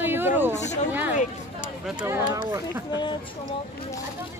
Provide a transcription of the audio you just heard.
Euro. So quick. Better 1 hour. 5 minutes from.